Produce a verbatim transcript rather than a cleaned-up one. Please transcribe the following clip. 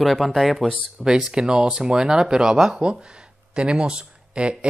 De pantalla, pues veis que no se mueve nada, pero abajo tenemos eh,